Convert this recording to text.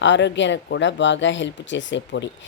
ఆరోగ్యానికి కూడా బాగా హెల్ప్ చేసే పొడి.